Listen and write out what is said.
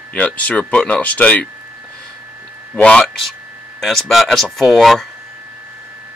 Yeah, see we're putting up steady watts. That's a 4.